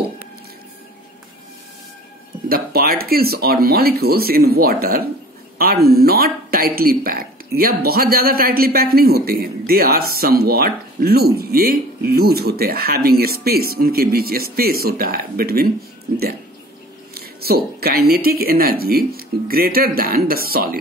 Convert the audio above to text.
The particles और molecules in water are not tightly packed, या बहुत ज्यादा टाइटली पैक्ड नहीं होते हैं। They are somewhat loose, ये लूज होते हैं, हैविंग स्पेस, उनके बीच स्पेस होता है between them. So kinetic energy greater than the solid.